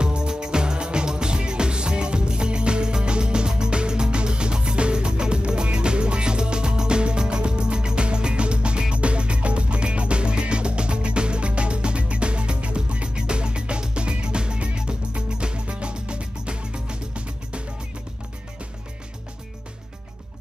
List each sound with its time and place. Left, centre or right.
0.0 s music: right